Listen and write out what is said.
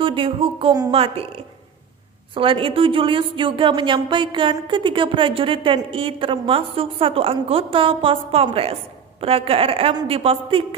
Dihukum mati. Selain itu, Julius juga menyampaikan ketiga prajurit TNI termasuk satu anggota Paspampres Praka RM dipastikan.